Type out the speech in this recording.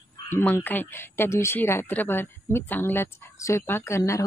मग काय, त्या दिवशी रात्रभर मी चांगलाच स्वयंपाक करणार.